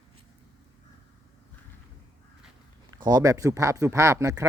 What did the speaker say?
ขอแบบสุภาพสุภาพนะครับ